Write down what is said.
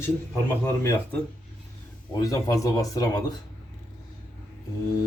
İçin parmaklarımı yaktı. O yüzden fazla bastıramadık.